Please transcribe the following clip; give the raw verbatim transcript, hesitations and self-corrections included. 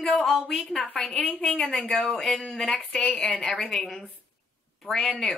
Go all week, not find anything, and then go in the next day and everything's brand new.